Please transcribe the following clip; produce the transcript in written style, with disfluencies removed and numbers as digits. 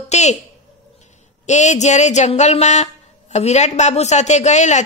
તે એ જ્યારે જંગલમાં વિરાટ બાબુ સાથે ગયેલા.